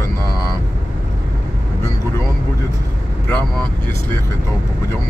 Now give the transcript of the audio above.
На Бен-Гурион будет. Прямо, если ехать, то попадем.